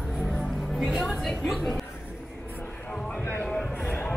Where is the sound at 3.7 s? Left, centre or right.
Left.